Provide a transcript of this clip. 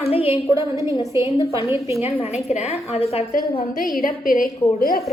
வந்து என் கூட வந்து நீங்கள் சேர்ந்து பண்ணியிருப்பீங்கன்னு நினைக்கிறேன். அதுக்கு அடுத்தது வந்து இடப்பிறை கோடு, அப்புறம்.